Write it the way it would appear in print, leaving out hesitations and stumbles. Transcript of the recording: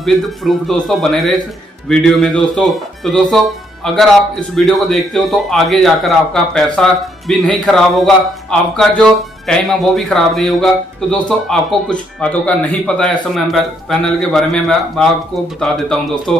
With proof दोस्तों बने रहे इस वीडियो में दोस्तों। तो दोस्तों अगर आप इस वीडियो को देखते हो तो आगे जाकर आपका पैसा भी नहीं खराब होगा, आपका जो टाइम है वो भी खराब नहीं होगा। तो दोस्तों आपको कुछ बातों का नहीं पता है SMM panel के बारे में, मैं आपको बता देता हूं दोस्तों।